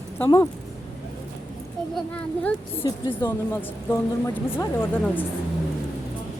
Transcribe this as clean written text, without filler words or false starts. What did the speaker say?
Tamam. Elini almıyor ki. Sürpriz dondurmacımız var ya, oradan alacağız.